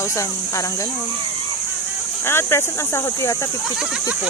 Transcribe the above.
Parang ganun. At present, ang sahod ko yata 52, 54.